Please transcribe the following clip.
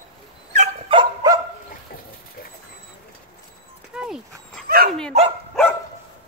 Hi. Hi, Amanda.